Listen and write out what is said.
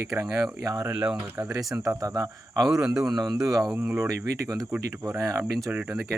கேட்குறாங்க. யாரும் இல்லை, உங்கள் கதிரேசன் தாத்தா தான். அவர் வந்து உன்னை வந்து அவங்களுடைய வீட்டுக்கு வந்து கூட்டிகிட்டு போகிறேன் அப்படின்னு சொல்லிட்டு வந்து.